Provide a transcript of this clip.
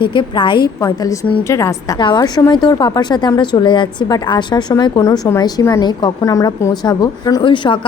থেকে প্রায় 45 মিনিটের রাস্তা। যাওয়ার সময় তো ওর পাপার সাথে আমরা চলে যাচ্ছি, বাট আসার সময় কোনো সময়সীমা নেই কখন আমরা পৌঁছাবো, কারণ ওই সকাল।